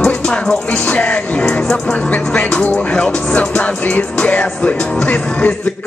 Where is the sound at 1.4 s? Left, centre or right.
Centre.